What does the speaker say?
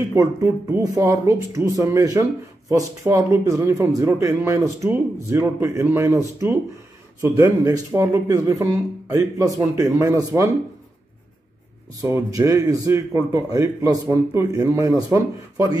Equal to 2 for loops, 2 summation. First for loop is running from 0 to n minus 2, 0 to n minus 2. So then next for loop is running from I plus 1 to n minus 1. So j is equal to I plus 1 to n minus 1. For